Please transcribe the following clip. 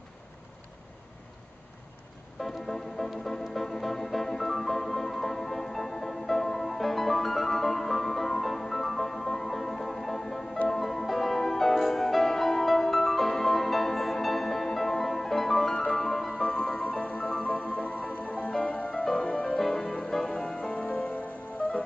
(no speech)